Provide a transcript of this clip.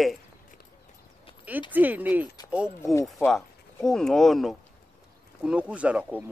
Ithini ukufa kungcono kunokuzalwa komuntu.